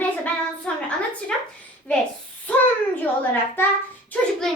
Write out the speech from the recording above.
Neyse, ben onu sonra anlatırım. Ve sonuncu olarak da çocukların